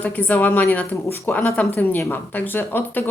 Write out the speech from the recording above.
Takie załamanie na tym uszku, a na tamtym nie mam. Także od tego